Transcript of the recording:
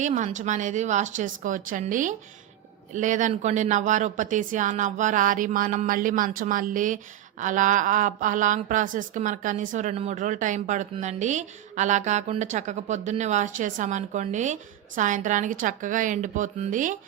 మంచం అనేది వాష్ చేసుకోవచ్చండి. లేదనుకోండి నవ్వారు ఉప్ప తీసి ఆ నవ్వారు ఆరి మనం మళ్ళీ మంచం మళ్ళీ అలా ఆ లాంగ్ ప్రాసెస్కి మనకు కనీసం 2-3 రోజులు టైం పడుతుందండి. అలా కాకుండా చక్కగా పొద్దున్నే వాష్ చేసామనుకోండి, సాయంత్రానికి చక్కగా ఎండిపోతుంది.